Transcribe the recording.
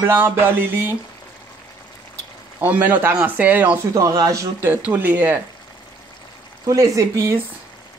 Blanc, beurre lili. On met notre arancel et ensuite on rajoute tous les épices.